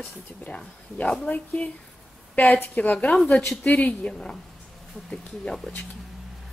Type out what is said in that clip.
Сентября. Яблоки 5 килограмм за 4 евро. Вот такие яблочки.